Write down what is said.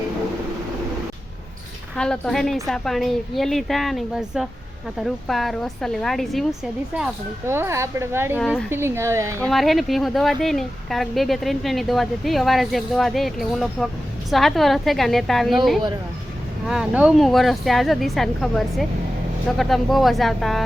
હાલો તો હે ને સા પાણી પીએ લીધા ને બસ જો આ તો રૂપા અસલ વાડી જેવું છે દિશા આપણી. તો આપણે વાડીની ફિલિંગ આવે અહીંયા. અમારે હે ને ભીહું દવા દે ને, કારણ કે બે બે ત્રણ ત્રણની દવા દેતી, અવારે જ એક દવા દે એટલે હું લગભગ 7 વર્ષ થઈ ગયા નેતા આવીને. 9 વર્ષ. હા, નવમું વર્ષ છે આજે, દિશાને ખબર છે, નકર તમે બહુ જ આવતા.